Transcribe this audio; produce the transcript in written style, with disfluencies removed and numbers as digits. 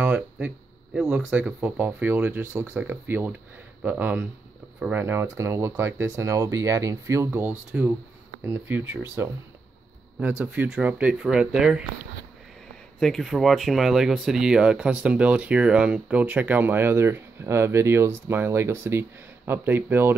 It looks like a football field. It just looks like a field, but for right now it's going to look like this, and I will be adding field goals too in the future. So that's a future update for right there. Thank you for watching my Lego City custom build here. Go check out my other videos, my Lego City update build.